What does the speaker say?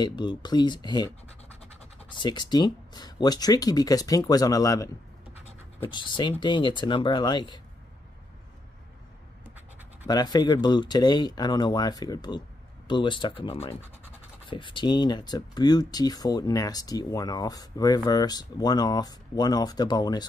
Blue, please hit. 60 was tricky because pink was on 11, which same thing, it's a number I like. But I figured blue. Today, I don't know why I figured blue. Blue was stuck in my mind. 15, that's a beautiful, nasty one-off. Reverse, one-off, one-off the bonus.